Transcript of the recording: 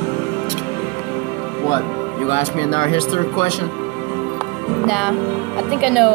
What? You gonna ask me another history question? Nah, I think I know.